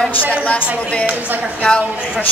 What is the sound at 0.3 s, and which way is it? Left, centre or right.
Speech, left.